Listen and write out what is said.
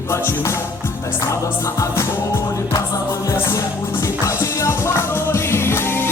Почему так сладостно от боли? Позабыл я все пути, потерял пароли.